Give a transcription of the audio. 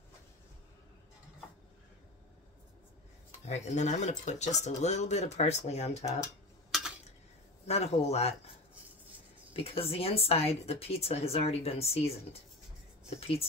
All right, and then I'm going to put just a little bit of parsley on top. Not a whole lot, because the inside, the pizza has already been seasoned. The pizza.